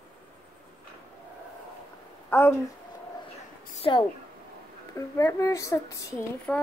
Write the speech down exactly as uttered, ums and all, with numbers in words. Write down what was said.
Um, so, remember Sativa?